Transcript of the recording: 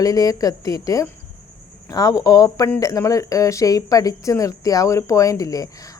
മുകളിലേക്ക് എത്തിയിട്ട് ആ ഓപ്പൺ നമ്മൾ ഷേപ്പ് അടിച്ച് നിർത്തി ആ ഒരു പോയിന്റില്ലേ,